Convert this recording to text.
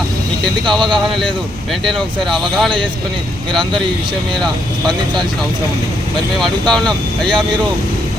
మీకు ఎందుకు అవగాహన లేదు? వెంటనే ఒకసారి అవగాహన చేసుకొని మీరు అందరూ ఈ విషయం మీద స్పందించాల్సిన అవసరం ఉంది. మరి మేము అడుగుతా ఉన్నాం, అయ్యా మీరు